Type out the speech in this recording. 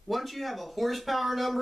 Once you have a horsepower number